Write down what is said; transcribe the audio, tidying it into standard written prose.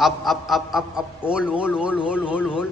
Up, up, up, up, up, hold, hold, hold, hold, hold, hold.